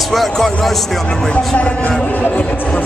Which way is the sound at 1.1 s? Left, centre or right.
Centre.